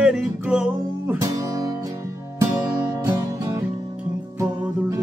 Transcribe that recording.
It glow. Looking for the